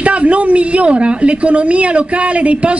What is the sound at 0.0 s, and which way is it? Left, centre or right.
A woman's voice, right.